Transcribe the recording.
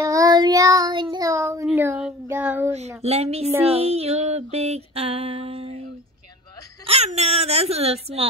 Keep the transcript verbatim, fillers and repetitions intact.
No, no, no, no, no, no. Let me No. see your big eye. Oh no, that's a small.